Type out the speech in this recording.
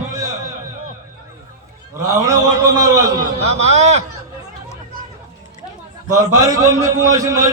રાવણે auto મારવા જો. પરભારી ગોમની કુંવાસી.